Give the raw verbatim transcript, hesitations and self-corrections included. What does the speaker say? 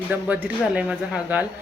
एकदम बधीर झाला आहे माझा हा गाल.